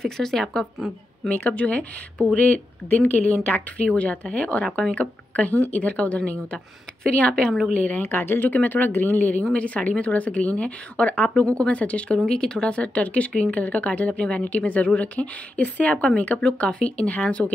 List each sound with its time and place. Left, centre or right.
0.0 s speech: centre
1.3 s a woman's voice: left
8.0 s speech: left
9.4 s a woman's voice: centre